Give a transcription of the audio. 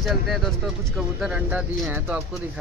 चलते हैं दोस्तों, कुछ कबूतर अंडा दिए हैं तो आपको दिखा।